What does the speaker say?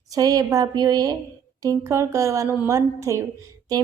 છયે ભાભીઓએ ઢીંખળ કરવાનું મન થયું.